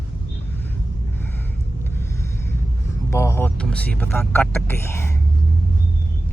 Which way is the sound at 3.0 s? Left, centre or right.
Centre.